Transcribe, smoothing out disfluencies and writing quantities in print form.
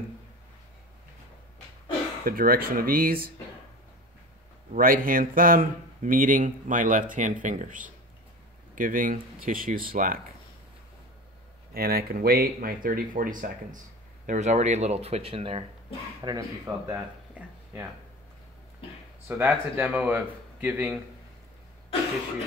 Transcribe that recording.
The direction of ease, right hand thumb meeting my left hand fingers, giving tissue slack. And I can wait my 30, 40 seconds. There was already a little twitch in there. I don't know if you felt that. Yeah. Yeah. So that's a demo of giving tissue.